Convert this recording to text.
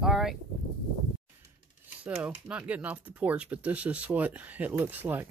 All right. So, not getting off the porch, but this is what it looks like.